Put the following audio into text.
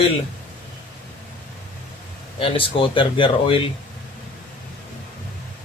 Oil. Yan, scooter gear oil.